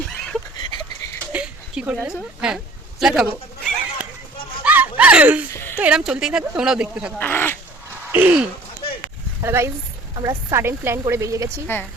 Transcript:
কি করবো? হ্যাঁ, খাবো। তো এরম চলতেই থাকবে, তোমরাও দেখতে থাকো। হ্যালো গাইজ, আমরা সাডেন প্ল্যান করে বেরিয়ে গেছি। হ্যাঁ।